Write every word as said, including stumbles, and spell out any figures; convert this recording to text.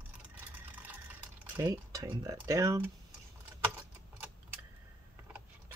Okay, tighten that down.